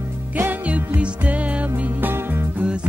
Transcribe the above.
Can you please tell me? 'Cause